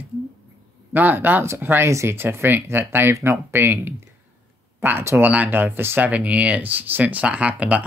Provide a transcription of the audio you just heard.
That's crazy to think that they've not been back to Orlando for 7 years since that happened. Like,